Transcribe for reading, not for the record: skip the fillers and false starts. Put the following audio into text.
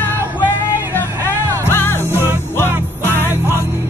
Highway to hell. I would walk 500.